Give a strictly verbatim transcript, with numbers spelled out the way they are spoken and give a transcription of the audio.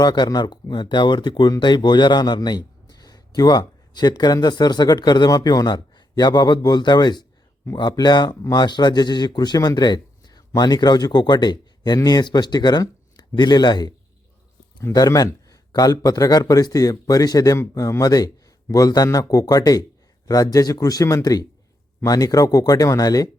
करणार, त्यावरती कोणताही बोजा राहणार नाही किंवा शेतकऱ्यांचा सरसकट कर्जमाफी होणार. याबाबत बोलता वेळेस आपल्या महाराष्ट्र राज्याचे जे कृषीमंत्री आहेत माणिकरावजी कोकाटे यांनी हे स्पष्टीकरण दिलेलं आहे. दरम्यान काल पत्रकार परिस्थिती परिषदेमध्ये बोलताना कोकाटे, राज्याचे कृषीमंत्री माणिकराव कोकाटे म्हणाले.